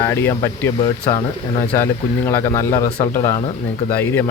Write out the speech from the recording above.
Add ചെയ്യാൻ പറ്റിയ ബേർഡ്സാണ്. എന്ന് വെച്ചാൽ കുഞ്ഞുങ്ങളൊക്കെ നല്ല റിസൾട്ടഡ് ആണ്. നിങ്ങൾക്ക് ധൈര്യമായിട്ട്.